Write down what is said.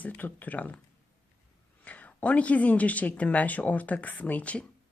Tutturalım. 12 zincir çektim ben şu orta kısmı için.